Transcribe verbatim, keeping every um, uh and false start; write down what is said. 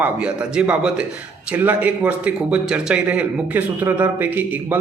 આવ્યા હતા. જે બાબતે છેલ્લા એક વર્ષથી ખૂબ જ ચર્ચાઈ રહેલ મુખ્ય સૂત્રધાર પૈકી ઇકબાલ.